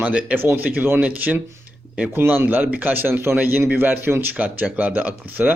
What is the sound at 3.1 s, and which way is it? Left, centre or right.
Speech, right.